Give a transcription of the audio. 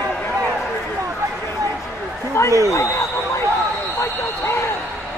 2 blue. Fight those hands!